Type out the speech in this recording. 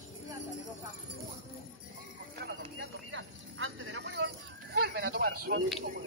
Plaza de los Habsburgo, encontraba dominando Milán antes de Napoleón, vuelven a tomar su antiguo poder.